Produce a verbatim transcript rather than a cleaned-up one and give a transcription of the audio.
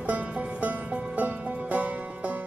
(no speech)